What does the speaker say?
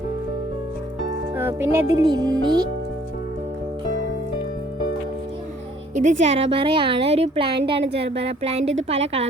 പിന്നെ ഇത് ലില്ലി. ഇത് ജെറബറയാണ്, ഒരു പ്ലാന്റ് ആണ് ജെറബറ പ്ലാന്റ്. ഇത് പല കളർ.